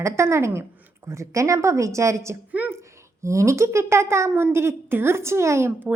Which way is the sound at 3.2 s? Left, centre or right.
Right.